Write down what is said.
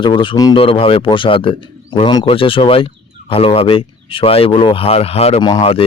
কত সুন্দরভাবে প্রসাদ গ্রহণ করছে সবাই ভালোভাবে। সবাই বলো হর হর মহাদেব।